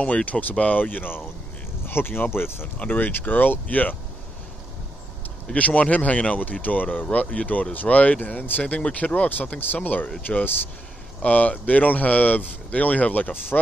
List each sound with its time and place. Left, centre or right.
0.0 s speech: left
2.9 s speech: left
5.5 s speech: left
11.2 s speech: left